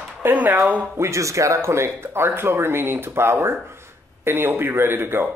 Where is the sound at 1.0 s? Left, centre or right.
Right.